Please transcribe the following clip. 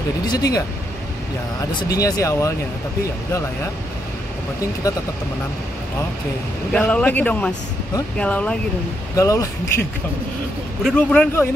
Jadi sedih nggak? Ya ada sedihnya sih awalnya, tapi ya udahlah ya. Yang penting kita tetap temenan. Oke. Udah. Galau lagi dong, Mas. Hah? Galau lagi dong. Galau lagi kamu. Udah 2 bulan kok ini.